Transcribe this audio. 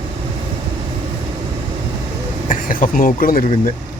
നോക്കണം നിന്നെ.